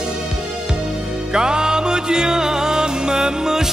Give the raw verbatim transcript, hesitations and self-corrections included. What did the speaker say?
Che mi chiama e mi.